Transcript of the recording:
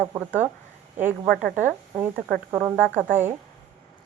पुरतं एक बटाटं मी इथं कट करून दाखवत आहे.